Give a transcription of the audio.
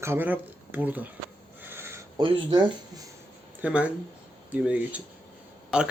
Kamera burada. O yüzden hemen yemeğe geçelim.